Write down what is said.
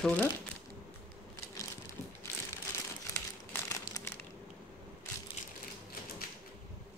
Cola.